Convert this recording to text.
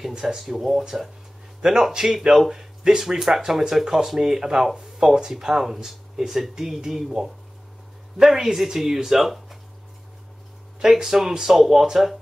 Can test your water. They're not cheap though. This refractometer cost me about £40. It's a DD one. Very easy to use though. Take some salt water.